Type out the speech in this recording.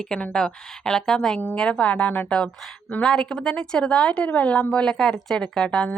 കേട്ടോ. ഇളക്കാൻ ഭയങ്കര പാടാണ് കേട്ടോ. നമ്മൾ അരയ്ക്കുമ്പോൾ തന്നെ ചെറുതായിട്ടൊരു വെള്ളം പോലെയൊക്കെ അരച്ചെടുക്കാം കേട്ടോ.